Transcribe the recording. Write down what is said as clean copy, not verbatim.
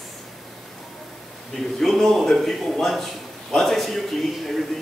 Because you know that people want you. Once they see you clean, everything.